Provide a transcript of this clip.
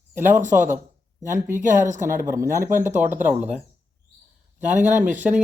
എല്ലാവർക്കും സ്വാഗതം. ഞാൻ PK Haris Kannadiparamba. ഞാനിപ്പോൾ എന്റെ തോട്ടത്തിലാണ് ഉള്ളത്. ഞാനിങ്ങനെ മിഷൻ.